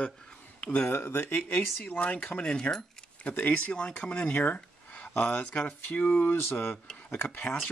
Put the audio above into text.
the AC line coming in here. Got the AC line coming in here. It's got a fuse, a capacitor.